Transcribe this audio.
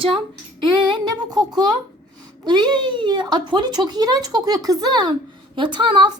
Ne bu koku? Iy, ay Poli çok iğrenç kokuyor kızım. Yatağın altında.